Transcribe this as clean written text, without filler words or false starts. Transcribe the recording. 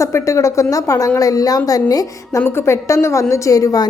നഷ്ടപ്പെട്ട് കിടക്കുന്ന പണങ്ങളെല്ലാം തന്നെ നമുക്ക് പെട്ടെന്ന് വന്നു ചേരുവാൻ.